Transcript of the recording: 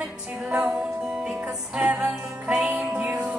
Loan because heaven claimed you.